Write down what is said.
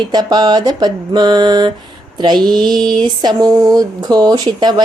पादपद्मा त्रयी समुद्घोषित।